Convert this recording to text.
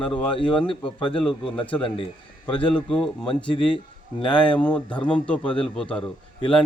ఇవన్నీ ప్రజలకు నచ్చదండి. ప్రజలకు మంచిది, న్యాయము, ధర్మంతో ప్రజలు పోతారు. ఇలాంటి.